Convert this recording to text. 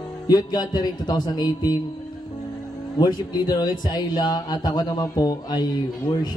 Youth Gathering 2018. Worship leader ulit si Ayla at ako naman po ay worship.